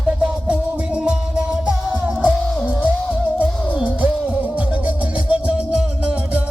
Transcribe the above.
പൂവിൻ മാനാടാ.